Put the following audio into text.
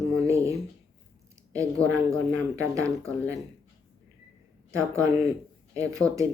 মুনি এই গৌরাঙ্গ নামটা দান করলেন। তখন প্রতি।